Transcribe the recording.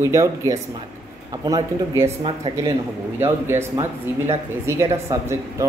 Without grace mark. আপোনাৰ কিন্তু grace mark থাকিলে নহ'ব। Without grace mark যিকেইটা ছাবজেক্টৰ।